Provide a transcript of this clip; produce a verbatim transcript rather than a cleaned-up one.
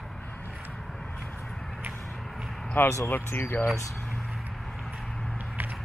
How does it look to you guys?